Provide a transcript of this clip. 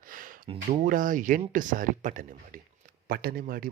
108 ಸಾರಿ ಪಠನೆ ಮಾಡಿ. ಪಠನೆ ಮಾಡಿ.